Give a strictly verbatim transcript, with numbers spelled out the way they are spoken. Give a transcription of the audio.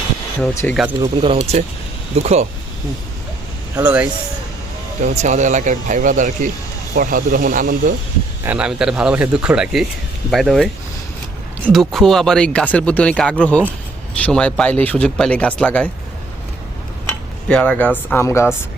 এখানে হচ্ছে এই গাছগুলো রোপণ করা হচ্ছে। দুঃখ। Hello guys. এটা হচ্ছে আমাদের এলাকার ভাই ব্রাদার আর কি, ফরহাদুর রহমান আনন্দ। অ্যান্ড আমি তার ভালোবাসা দুঃখ ডাকি। By the way, দুঃখ আবার এই গাছের প্রতি অনেক আগ্রহ, সময় পাইলে সুযোগ পাইলে গাছ লাগায়, পেয়ারা গাছ, আম গাছ।